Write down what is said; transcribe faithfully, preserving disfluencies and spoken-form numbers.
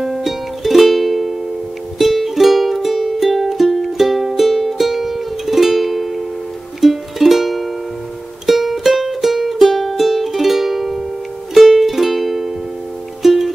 (no speech)